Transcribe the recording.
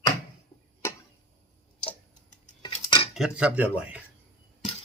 เสร็จสรรพเรียบร้อย